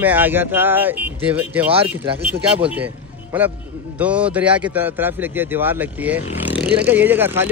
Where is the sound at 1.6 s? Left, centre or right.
Centre.